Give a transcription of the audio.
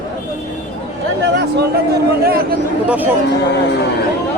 তো দর্শক।